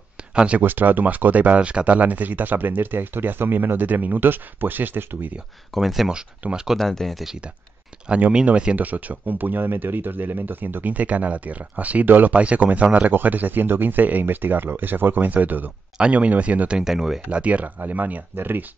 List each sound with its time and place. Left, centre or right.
0.3 s speech: centre
0.6 s speech: right
5.8 s speech: centre
6.5 s speech: centre
6.8 s speech: centre
8.5 s speech: right
8.7 s speech: right
16.8 s speech: centre
17.3 s speech: right
17.7 s speech: right